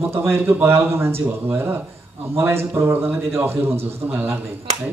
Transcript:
म तपाईँहरूको बगालको मान्छे भएको भएर मलाई चाहिँ प्रवर्धनलाई त्यति अप्ठ्यारो हुन्छ जस्तो मलाई लाग्दैन है।